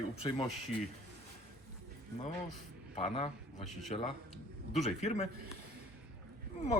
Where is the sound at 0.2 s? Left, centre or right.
Centre.